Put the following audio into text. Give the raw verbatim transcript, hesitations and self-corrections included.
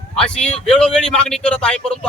अशी वेळोवेळी मागणी करत आहे, परंतु.